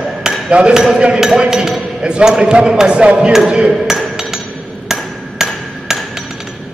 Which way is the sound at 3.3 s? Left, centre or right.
Centre.